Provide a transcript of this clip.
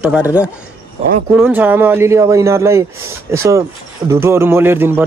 पारेर। कुणो पनि छ आमा अलिअलि, अब यिनीहरूलाई यसो ढुटोहरू मोलेर दिनुपर्छ।